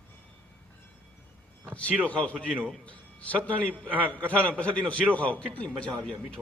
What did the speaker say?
શીરો ખાઓ સૂજીનો, સતનાની કથાના પ્રસાદીનો શીરો ખાઓ, કેટલી મજા આવી મીઠો.